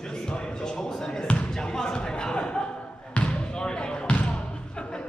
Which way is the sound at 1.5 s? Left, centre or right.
Centre.